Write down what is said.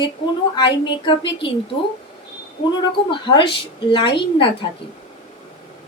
কোনো আই মেকআপে কিন্তু কোনো রকম হার্শ লাইন না থাকে।